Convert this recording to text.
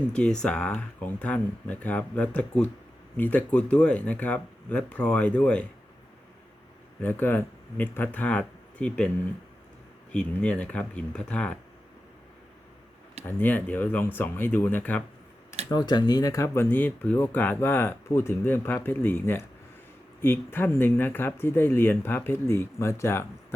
เกศาของท่านนะครับ และตะกรุดมีตะกรุดด้วยนะครับ และพลอยด้วย แล้วก็เม็ดพระธาตุที่เป็น หินเนี่ยนะครับ หินพระธาตุ อันเนี้ยเดี๋ยวลองส่องให้ดูนะครับ นอกจากนี้นะครับวันนี้ถือโอกาสว่าพูดถึงเรื่องพระเพชรหลีกเนี่ย อีกท่านหนึ่งนะครับที่ได้เรียนพระเพชรหลีกมาจาก